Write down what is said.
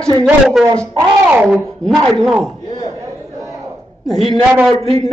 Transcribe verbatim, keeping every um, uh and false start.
Over us all night long. He never, he